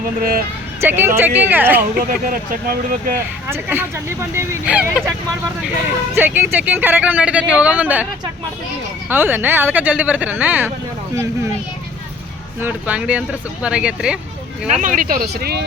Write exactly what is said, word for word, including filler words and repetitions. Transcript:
ಬಂದ್ರೆ. Checking, checking. ಹೋಗಬೇಕಾದ್ರೆ check ಮಾಡ್ಬಿಡ್ಬೇಕು. ಅದಕ್ಕೆ ನಾವು ಜಲ್ದಿ ಬಂದೇವಿ, ನೀವು ಚೆಕ್ ಮಾಡ್ಬಾರ್ದು ಅಂತ ಹೇಳಿ. ಚೆಕಿಂಗ್ ಚೆಕಿಂಗ್ ಕಾರ್ಯಕ್ರಮ ನಡೀತೈತಿ ನೀವು ಹೋಗೋ ಮುಂದೆ. ಚೆಕ್ ಮಾಡ್ತಿದ್ವಿ ನೀವು. ಹೌದನ್ನ? ಅದಕ್ಕೆ ಜಲ್ದಿ ಬರ್ತೀರನ್ನ? ಹ್ಞೂ ಹ್ಞೂ ನೋಡ್ರಪ್ಪ, ಅಂಗಡಿ ಅಂತ ಸೂಪರ್ ಆಗೈತ್ರಿ. ನಮ್ಮ ಅಂಗಡಿ ತೋರಿಸ್ರಿ.